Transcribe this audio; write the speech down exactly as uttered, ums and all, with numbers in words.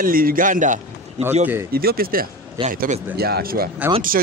Uganda, Ethiopia. Okay. Ethiopia is there. Yeah, Ethiopia is there. Yeah, sure. I want to show.